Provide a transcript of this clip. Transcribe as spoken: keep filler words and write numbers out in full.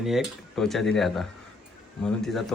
एक टोचा दिली आता, म्हणून तिचा तो.